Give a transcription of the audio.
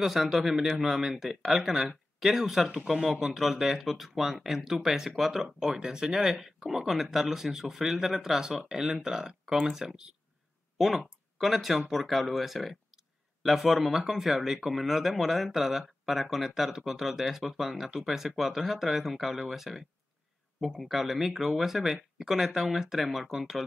Santos, bienvenidos nuevamente al canal. ¿Quieres usar tu cómodo control de Xbox One en tu PS4? Hoy te enseñaré cómo conectarlo sin sufrir de retraso en la entrada. Comencemos. 1. Conexión por cable USB. La forma más confiable y con menor demora de entrada para conectar tu control de Xbox One a tu PS4 es a través de un cable USB. Busca un cable micro USB y conecta un extremo al control.